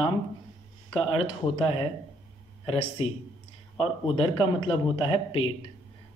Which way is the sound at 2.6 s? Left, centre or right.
Left.